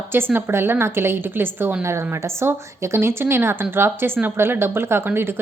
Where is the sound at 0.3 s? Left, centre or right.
Right.